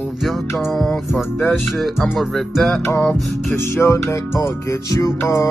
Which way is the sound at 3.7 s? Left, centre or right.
Left.